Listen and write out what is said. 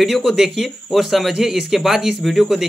Video को देखिए और समझिए, इसके बाद इस वीडियो को देखिए।